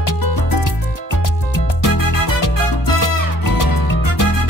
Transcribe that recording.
(no speech)